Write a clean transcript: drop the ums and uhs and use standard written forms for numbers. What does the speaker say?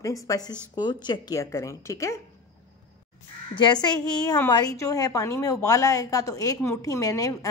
अपने स्पाइसेस को चेक किया करें, ठीक है। जैसे ही हमारी जो है पानी में उबाल आएगा तो एक मुट्ठी मैंने